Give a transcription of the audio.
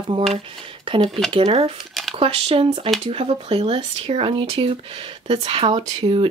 More kind of beginner questions, I do have a playlist here on YouTube that's how to